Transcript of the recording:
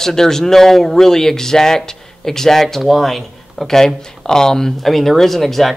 There's no really exact line, okay? I mean, there is an exact